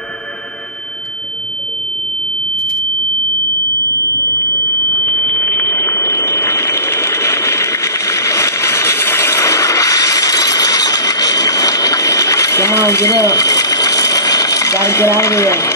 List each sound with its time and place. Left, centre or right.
4.9 s vehicle: left